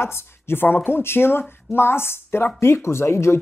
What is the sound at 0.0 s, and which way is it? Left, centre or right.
Speech, left.